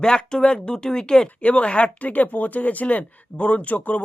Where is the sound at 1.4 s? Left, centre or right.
Left.